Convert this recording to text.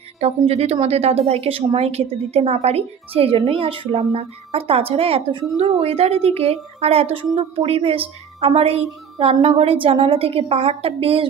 তখন যদি তোমাদের দাদাভাইকে সময়ে খেতে দিতে না পারি, সেই জন্যই আর শুলাম না। আর তাছাড়া এত সুন্দর ওয়েদার এদিকে আর এত সুন্দর পরিবেশ, আমার এই রান্নাঘরের জানালা থেকে পাহাড়টা বেশ।